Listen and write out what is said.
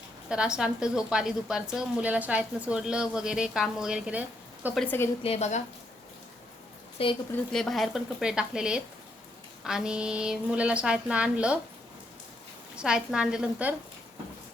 तर आज शांत झोप आली दुपारचं. मुलाला शाळेतनं सोडलं वगैरे, काम वगैरे केलं, कपडे सगळे धुतले बघा, सगळे कपडे धुतले, बाहेर पण कपडे टाकलेले आहेत. आणि मुलाला शाळेतनं आणलं, शाळेतनं आणल्यानंतर.